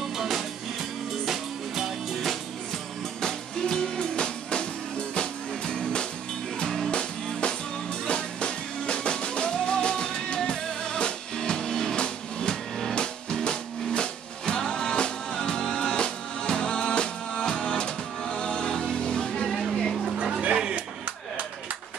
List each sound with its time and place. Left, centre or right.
0.0 s music: centre
3.2 s music: centre
6.6 s music: centre
6.9 s music: left
19.8 s vehicle: centre